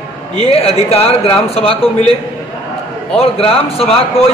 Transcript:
ये अधिकार ग्राम सभा को मिले और ग्राम सभा को।